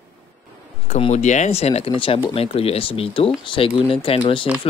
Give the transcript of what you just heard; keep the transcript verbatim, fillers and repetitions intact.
Kemudian saya nak kena cabut micro U S B tu. Saya gunakan rosin.